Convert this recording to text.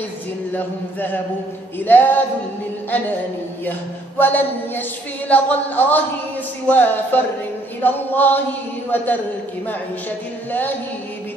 عز لهم ذهبوا إلى ذل الأنانية، ولن يشفي لظى الآه سوى فر إلى الله وترك معيشة الله.